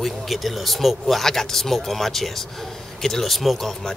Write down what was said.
We can get the little smoke. Well, I got the smoke on my chest. Get the little smoke off my